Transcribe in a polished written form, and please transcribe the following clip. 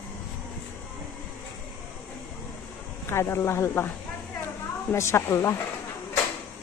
قاعد الله الله ما شاء الله.